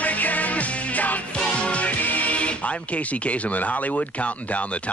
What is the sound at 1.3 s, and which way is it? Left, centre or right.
Speech, left.